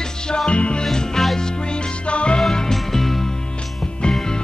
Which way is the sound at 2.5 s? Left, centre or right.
Centre.